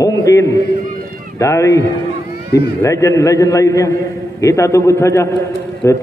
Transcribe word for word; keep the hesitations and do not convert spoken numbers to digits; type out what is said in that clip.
Mungkin dari tim legend-legend lainnya. Kita tunggu saja.